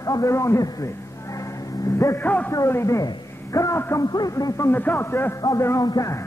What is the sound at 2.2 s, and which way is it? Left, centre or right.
Speech, left.